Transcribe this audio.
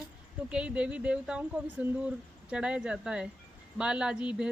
तो कई देवी देवताओं को भी सिंदूर चढ़ाया जाता है, बालाजी,